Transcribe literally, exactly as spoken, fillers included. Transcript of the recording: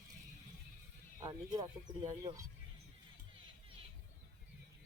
આ નીકળ્યા સકડિયા લ્યો.